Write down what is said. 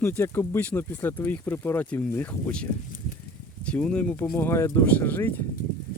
Як обично, після твоїх препаратів не хоче. Чи воно йому допомагає довше жити?